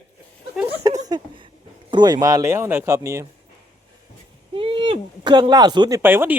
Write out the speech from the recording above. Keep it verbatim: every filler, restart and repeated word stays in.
กล้วยมาแล้วนะครับนี่ นี่เครื่องล่าสุดนี่ไปวันที่